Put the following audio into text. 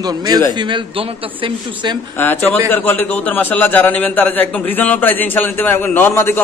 Male female দোনোটা same to same. চমৎকার কোয়ালিটির কবুতর মাশাআল্লাহ। যারা নেবেন তারা একদম রিজনেবল প্রাইসে ইনশাআল্লাহ নিতে পারেন, একদম নরমাদি।